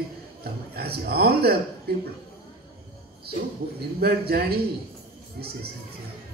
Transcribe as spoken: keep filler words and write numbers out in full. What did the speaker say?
Tamil, as all the people. So inward journey is essential.